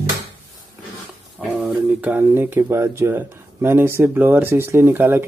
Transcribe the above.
और निकालने के बाद जो है मैंने इसे ब्लोअर से इसलिए निकाला।